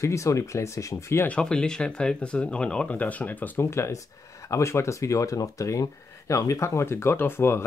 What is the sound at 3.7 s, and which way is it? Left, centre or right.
Speech, left.